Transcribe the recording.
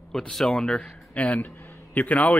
with the cylinder, and you can always